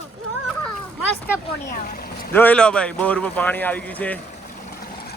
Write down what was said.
મસ્ત પાણી આવે. જોઈ લો ભાઈ, બોરમાં પાણી આવી ગયું છે.